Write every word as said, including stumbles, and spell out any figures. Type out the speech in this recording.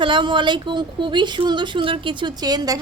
আসসালামু আলাইকুম। খুবই সুন্দর সুন্দর কিছু চেন দেখা।